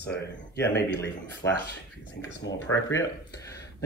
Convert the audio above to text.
So yeah, maybe leave them flat if you think it's more appropriate.